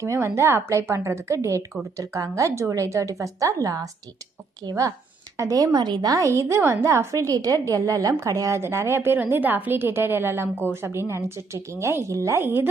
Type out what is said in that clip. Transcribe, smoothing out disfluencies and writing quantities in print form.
வந்து அப்ளை பண்ணுறதுக்கு டேட் கொடுத்துருக்காங்க. ஜூலை 31 தான் லாஸ்ட் டேட். ஓகேவா? அதே மாதிரி தான் இது வந்து அஃபிலியேட்டட் எல்எல்எம் கிடையாது. நிறைய பேர் வந்து இது affiliated LLM course அப்படின்னு நினச்சிட்டு இருக்கீங்க. இல்லை, இது.